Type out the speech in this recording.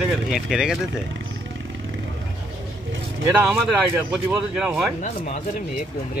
আটকে রেখে দিয়েছে। এটা আমাদের আইডিয়া, প্রতি বছর যেরকম হয়। না, মাছের এমনি কম।